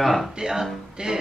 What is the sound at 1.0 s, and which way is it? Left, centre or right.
Music, right.